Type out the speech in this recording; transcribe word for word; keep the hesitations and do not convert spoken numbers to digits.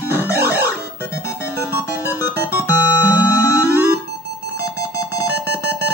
(no speech)